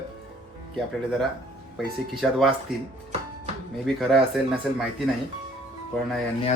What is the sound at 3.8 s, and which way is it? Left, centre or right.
Speech, centre.